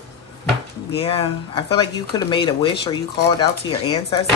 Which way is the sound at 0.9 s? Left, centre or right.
Centre.